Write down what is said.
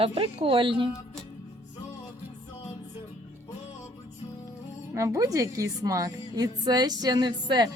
Прикольні. На будь-який смак. І це ще не все.